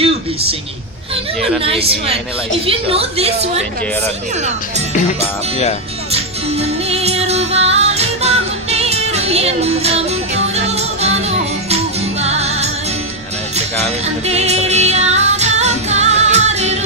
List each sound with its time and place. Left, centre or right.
1.6 s a woman's voice: right
6.1 s music: right
14.0 s music: right